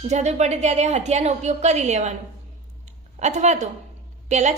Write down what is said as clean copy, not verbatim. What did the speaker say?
જરૂર પડે ત્યારે આ હથિયારનો ઉપયોગ કરી લેવાનો, અથવા તો પહેલાં.